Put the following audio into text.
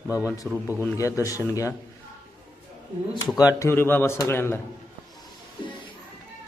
बाबांचं रूप बघून घ्या, दर्शन घ्या. सुखात ठेव रे बाबा सगळ्यांना.